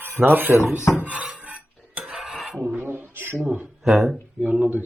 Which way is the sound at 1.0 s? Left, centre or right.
Right.